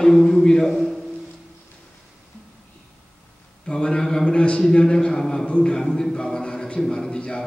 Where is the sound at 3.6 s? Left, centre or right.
Centre.